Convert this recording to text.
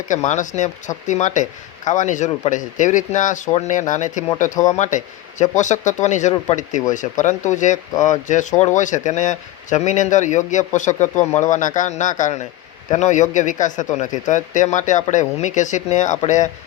કે માણસને શક્તિ માટે ખાવાની જરૂર પડે છે, તેવી રીતના છોડને નાનેથી મોટો થવા માટે જે પોષક તત્વોની જરૂર પડતી હોય છે. પરંતુ જે છોડ હોય છે તેને જમીનની અંદર યોગ્ય પોષક તત્વો મળવાના ના કારણે તેનો યોગ્ય વિકાસ થતો નથી. તો તે માટે આપણે હ્યુમિક એસિડને આપણે.